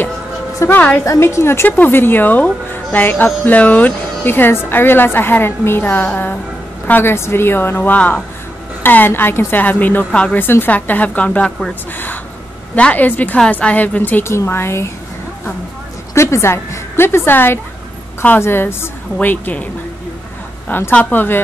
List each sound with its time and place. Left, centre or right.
0.7 s a woman's voice: left
1.0 s a woman's voice: left; by 11.7 s centre
12.7 s a woman's voice: centre
16.2 s a woman's voice: left